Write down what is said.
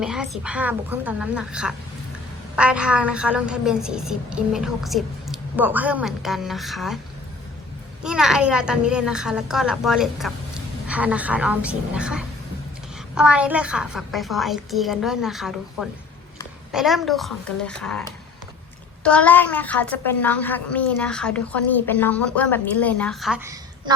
55บวกเพิ่มตามน้ำหนักค่ะ ปลายทางนะคะ ลงทะเบียน 40 EMS 60 บวกเพิ่มเหมือนกันนะคะ นี่นะ ID LINE ตามนี้เลยนะคะ แล้วก็รับ wallet กับธนาคารออมสินนะคะ ประมาณนี้เลยค่ะ ฝากไป follow IG กันด้วยนะคะทุกคน ไปเริ่มดูของกันเลยค่ะ ตัวแรกนะคะจะเป็นน้องฮักมีนะคะ ทุกคนนี่เป็นน้องอ้วนๆแบบนี้เลยนะคะ